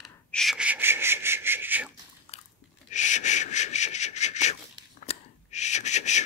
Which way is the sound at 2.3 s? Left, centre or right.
Left.